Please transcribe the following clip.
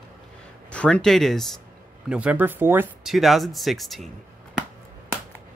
Print date is November 4th, 2016.